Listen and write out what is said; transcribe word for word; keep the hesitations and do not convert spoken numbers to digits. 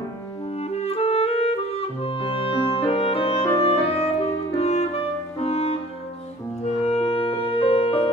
(no speech)